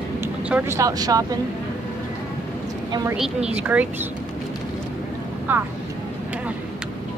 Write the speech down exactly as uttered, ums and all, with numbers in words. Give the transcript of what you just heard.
So we're just out shopping, and we're eating these grapes. Ah.